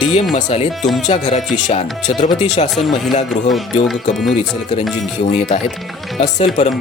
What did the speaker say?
DM मसाले, तुमच्या घराची शान. छत्रपती शासन महिला गृह उद्योग, कबनूर, इचलकरंजी घेऊन येत आहेत अस्सल.